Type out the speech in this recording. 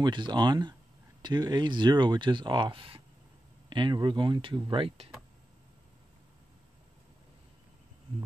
Which is on, to a 0, which is off. And we're going to write.